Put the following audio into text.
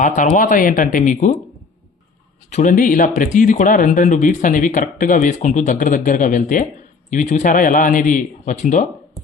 ఆ తర్వాత ఏంటంటే మీకు చూడండి, ఇలా ప్రతిదీ కూడా రెండు రెండు బీడ్స్ అనేవి కరెక్ట్గా వేసుకుంటూ దగ్గర దగ్గరగా వెళ్తే ఇవి చూసారా ఎలా అనేది వచ్చిందో.